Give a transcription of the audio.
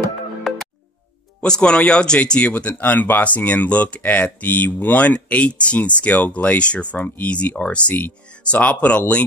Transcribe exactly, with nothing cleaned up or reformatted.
What's going on, y'all? J T here with an unboxing and look at the one eighteenth scale Glacier from E Z R C. So I'll put a link